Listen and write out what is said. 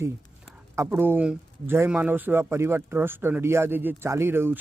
આપણું જય માનવ સેવા પરિવાર ટ્રસ્ટ નડિયાદે જે ચાલી રહ્યું.